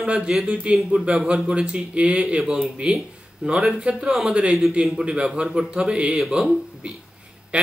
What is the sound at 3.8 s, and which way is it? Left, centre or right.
Speech, centre.